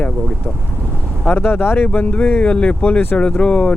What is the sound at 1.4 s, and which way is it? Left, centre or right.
Speech, left.